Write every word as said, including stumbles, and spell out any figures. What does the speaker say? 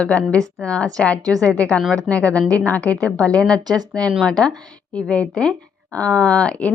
కనిపిస్తున్న స్టాట్యూస్ అయితే కనబడుతున్నాయి కదండి, నాకైతే భలే నచ్చేస్తున్నాయి అనమాట ఇవైతే.